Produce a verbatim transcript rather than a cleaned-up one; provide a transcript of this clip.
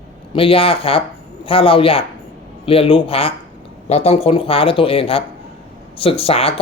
ไม่ยากครับ ถ้าเราอยากเรียนรู้พระ เราต้องค้นคว้าด้วยตัวเองครับ ศึกษา